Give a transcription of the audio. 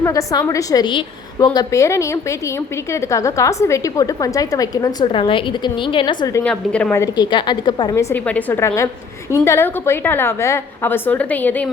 மக சாமுண்டேஸ்வரி உங்கள் பேரனையும் பேத்தியையும் பிரிக்கிறதுக்காக காசு வெட்டி போட்டு பஞ்சாயத்தை வைக்கணும்னு சொல்கிறாங்க. இதுக்கு நீங்கள் என்ன சொல்கிறீங்க அப்படிங்கிற மாதிரி கேட்க அதுக்கு பரமேஸ்வரி பாட்டி சொல்கிறாங்க, இந்த அளவுக்கு போயிட்டால அவ சொல்கிறத எதையுமே.